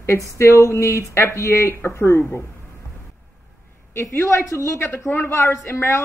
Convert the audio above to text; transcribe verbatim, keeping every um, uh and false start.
It still needs F D A approval. If you like to look at the coronavirus in Maryland,